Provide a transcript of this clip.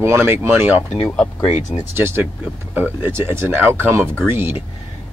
Want to make money off the new upgrades, and it's just it's an outcome of greed.